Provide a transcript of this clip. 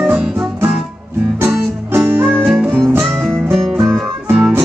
(no speech)